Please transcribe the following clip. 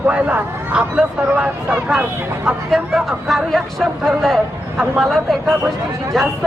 व्हायला आपलं सर्व सरकार अत्यंत अकार्यक्षम ठरलंय. आणि मला तर एका गोष्टीची जास्त